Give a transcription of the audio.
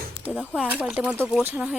তো দেখো এক বালতির মতো গোবর ছানা হয়ে।